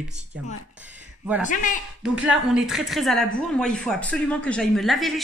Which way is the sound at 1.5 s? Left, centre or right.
Left.